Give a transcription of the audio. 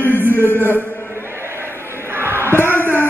Dance.